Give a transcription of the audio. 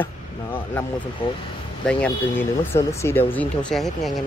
Đó, 50 phân khối. Đây anh em từ nhìn đến nước sơn nước xi đều zin theo xe hết nha anh em.